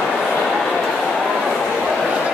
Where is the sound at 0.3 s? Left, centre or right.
Centre.